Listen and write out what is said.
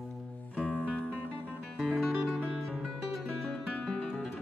(no speech)